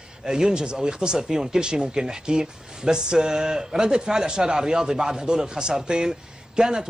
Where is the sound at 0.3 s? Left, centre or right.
Centre.